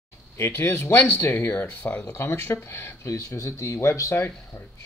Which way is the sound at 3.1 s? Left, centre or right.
Left.